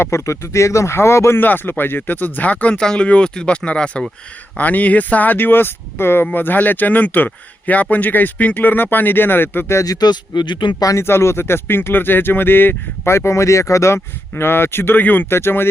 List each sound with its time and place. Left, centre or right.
0.0 s speech: left
1.4 s speech: left
2.7 s speech: centre
4.5 s speech: left
6.3 s speech: left
10.9 s speech: left
13.1 s speech: left